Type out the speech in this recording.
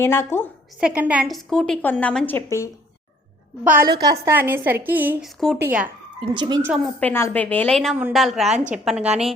నాకు second hand scooty కొందామని చెప్పి బాలు కాస్త అనేసరికి, స్కూటీయా, ఇంచుమించు 30-40 వేలైనా ఉండాలిరా అని చెప్పాను. కానీ.